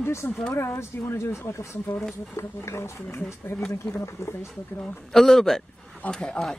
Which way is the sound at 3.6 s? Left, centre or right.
Centre.